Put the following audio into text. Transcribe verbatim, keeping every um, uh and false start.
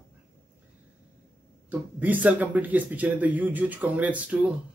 तो बीस साल कंप्लीट किए इस पिक्चर ने, तो huge huge congrats to.